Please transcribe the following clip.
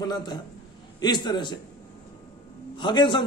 बनाता है। इस तरह से। आगे।